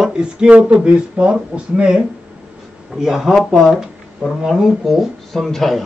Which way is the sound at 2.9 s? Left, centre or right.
Centre.